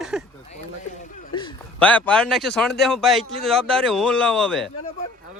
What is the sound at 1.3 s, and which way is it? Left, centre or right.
A man's voice, centre.